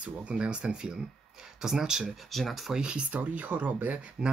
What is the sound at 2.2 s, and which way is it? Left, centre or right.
Speech, centre.